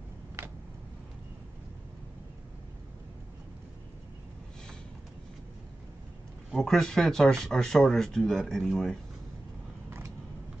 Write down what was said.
Well, Chris Fitz, our sorters do that anyway.